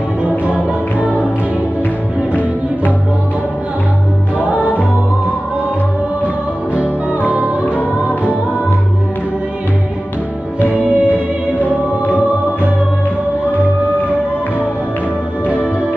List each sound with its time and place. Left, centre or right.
0.5 s music: right
4.4 s music: right
6.7 s music: right
8.1 s music: left
10.7 s music: right